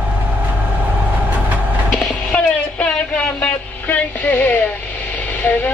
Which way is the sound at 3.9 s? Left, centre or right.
Left.